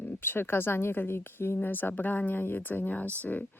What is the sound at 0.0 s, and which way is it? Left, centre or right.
Speech, left.